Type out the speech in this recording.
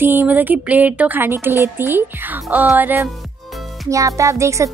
थी, मतलब कि प्लेट तो खाने के लिए थी। और यहाँ पे आप देख सकते।